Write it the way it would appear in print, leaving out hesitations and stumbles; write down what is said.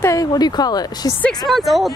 What do you call it? She's 6 months old.